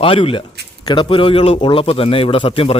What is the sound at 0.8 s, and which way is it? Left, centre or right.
Speech, left.